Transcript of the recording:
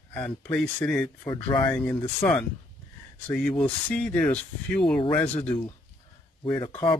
and placing it for drying in the sun. So you will see there's fuel residue where the